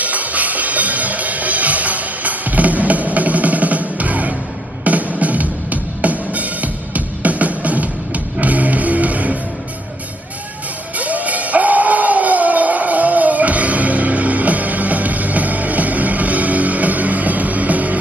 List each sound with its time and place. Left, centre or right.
0.0 s music: right
11.0 s music: right